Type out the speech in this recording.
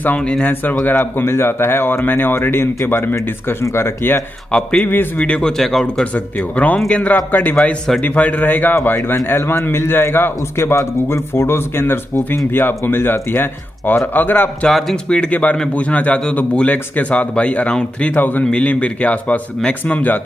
Sound enhancer वगैरह आपको मिल जाता है और मैंने ऑलरेडी उनके बारे में डिस्कशन कर रखी है, आप प्रीवियस वीडियो को चेकआउट कर सकते हो। रोम के अंदर आपका डिवाइस सर्टिफाइड रहेगा, वाइडवाइन L1 मिल जाएगा। उसके बाद गूगल फोटोज के अंदर स्पूफिंग भी आपको मिल जाती है। और अगर आप चार्जिंग स्पीड के बारे में पूछना चाहते हो तो बुलेक्स के साथ भाई अराउंड 3000 मिली एम्पीयर के आसपास मैक्सिमम जाती।